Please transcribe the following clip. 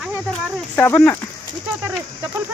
साबुन। नीचे उतर रे, चप्पल।